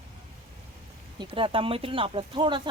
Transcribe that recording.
इकडं आता मैत्रीण आपला थोडासा.